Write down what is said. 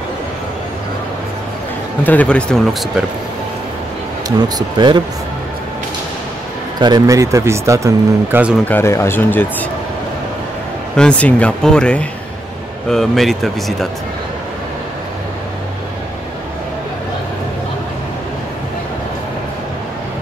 Într-adevăr este un loc superb. Un loc superb care merită vizitat în cazul în care ajungeți în Singapore, merită vizitat.